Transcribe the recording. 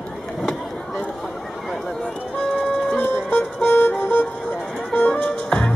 There's a point for 11.